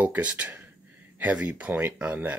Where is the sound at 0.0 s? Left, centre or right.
Centre.